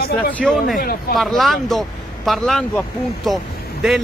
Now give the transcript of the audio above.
Amministrazione parlando appunto del.